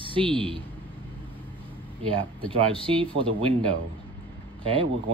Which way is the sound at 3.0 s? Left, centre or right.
Centre.